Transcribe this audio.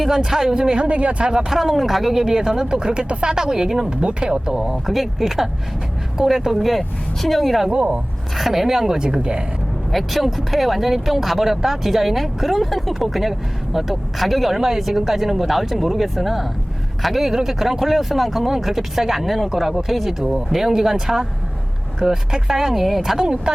기관 차 요즘에 현대기아차가 팔아먹는 가격에 비해서는 또 그렇게 또 싸다고 얘기는 못해요. 또 그게 그러니까 꼴에 또 그게 신형이라고 참 애매한 거지 그게. 액티언 쿠페에 완전히 뿅 가버렸다 디자인에? 그러면은 뭐 그냥 또 가격이 얼마에 지금까지는 뭐 나올지 모르겠으나 가격이 그렇게 그랑 콜레오스만큼은 그렇게 비싸게 안 내놓을 거라고. KG도 내연기관 차 그 스펙 사양이 자동 6단.